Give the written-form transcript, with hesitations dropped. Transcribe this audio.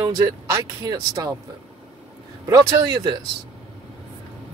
Owns it. I can't stop them. But I'll tell you this.